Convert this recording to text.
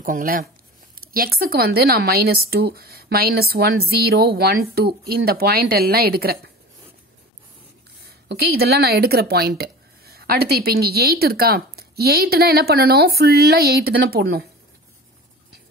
வச்சுக்கோங்களேன். எக்ஸுக்கு வந்து நான் -2, -1, 0, 1, 2 இந்த பாயிண்ட் எல்லாம் எடுக்கிறேன். ஓகே, இதெல்லாம் நான் எடுக்கிற பாயிண்ட். அடுத்து இப்போ இங்க 8 இருக்கா? 8னா என்ன பண்ணணும்? ஃபுல்லா 8 தானே போடணும்.